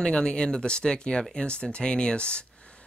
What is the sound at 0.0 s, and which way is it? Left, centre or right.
Speech, left.